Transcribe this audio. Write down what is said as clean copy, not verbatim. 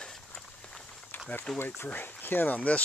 I have to wait for Ken on this